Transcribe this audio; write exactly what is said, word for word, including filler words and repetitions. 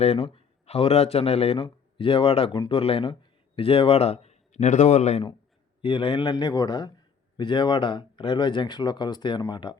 Line, Howrah Chennai line, Vijayawada Guntur line, Vijayawada Nidadavolu line. ఈ లైన్లన్నీ కూడా Vijayawada railway జంక్షన్లో కలుస్తాయి అన్నమాట.